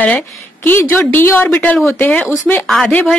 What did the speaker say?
है कि जो डी ऑर्बिटल होते हैं उसमें आधे भरे।